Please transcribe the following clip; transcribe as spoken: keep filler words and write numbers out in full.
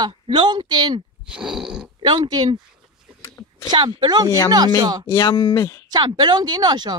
Langt inn. Langt inn. Kjempelangt inn, altså. Yummy. Kjempelangt inn, altså.